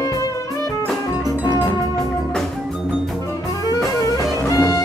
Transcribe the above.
(no speech)